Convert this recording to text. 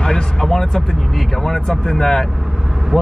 I wanted something unique. I wanted something that